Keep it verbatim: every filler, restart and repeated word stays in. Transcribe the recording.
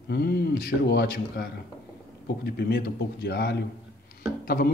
Hum, cheiro ótimo, cara. Um pouco de pimenta, um pouco de alho. Tava muito